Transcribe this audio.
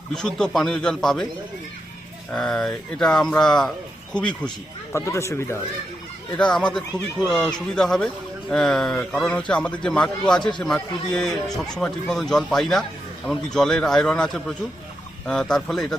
বিশুদ্ধ পানীয় জল পাবে। এটা আমরা খুবই খুশি। কতটা সুবিধা হবে? এটা আমাদের খুবই সুবিধা হবে। কারণ হচ্ছে আমাদের যে মার্ক 2 আছে, সে মার্ক 2 দিয়ে সবসময় ঠিক মতন জল পাই না, এমনকি জলের আয়রন আছে প্রচুর। তার ফলে এটা।